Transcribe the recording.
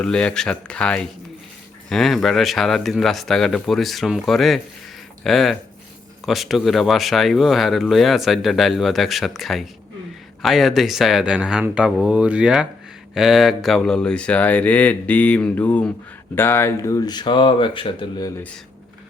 একসাথ খাই। হ্যাঁ, বেড়া সারাদিন রাস্তাঘাটে পরিশ্রম করে, হ্যাঁ, কষ্ট করে বাসা আইব, হ্যাঁ লইয়া চারটা ডাইল ভাত একসাথ খাই। আইয়া দেখি চাইয়া দেন হানটা ভরিয়া এক গাবলা লইছে, আয় রে ডিম ডুম ডাইল ডুল সব একসাথে লইয়া লইছে।